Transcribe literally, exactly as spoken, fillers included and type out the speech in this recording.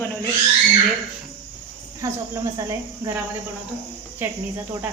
बनवले, म्हणजे हा जो आपला मसाला आहे घरामध्ये बनवतो चटणीचा, तो टाक.